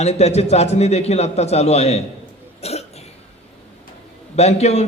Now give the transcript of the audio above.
आणि त्याची चाचणी देखील आत्ता चालू आहे. बँकेवर.